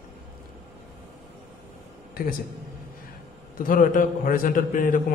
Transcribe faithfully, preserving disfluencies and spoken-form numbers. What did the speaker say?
ঠিক আছে? তো ধরো এটা হরিজন্টাল প্লেন এরকম।